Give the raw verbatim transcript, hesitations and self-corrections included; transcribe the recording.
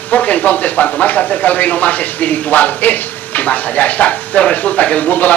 Porque entonces cuanto más se acerca al reino, más espiritual es y más allá está. Pero resulta que el mundo